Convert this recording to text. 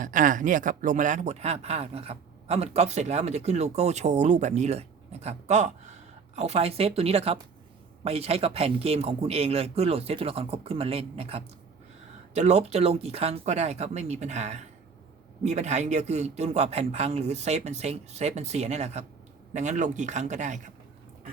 เนี่ยครับลงมาแล้วทั้งหมด 5 ภาคนะครับพอมันก๊อปเสร็จแล้วมันจะขึ้นโลโก้โชว์รูปแบบนี้เลยนะครับ ก็ เอาไฟล์เซฟตัวนี้แหละครับ ไปใช้กับแผ่นเกมของคุณเองเลย เพื่อโหลดเซฟตัวละครครบขึ้นมาเล่นนะครับ จะลบจะลงกี่ครั้งก็ได้ครับ ไม่มีปัญหา มีปัญหาอย่างเดียวคือ จนกว่าแผ่นพังหรือเซฟมันเจ๊งเซฟมันเสียนี่แหละครับ ดังนั้นลงกี่ครั้งก็ได้ครับ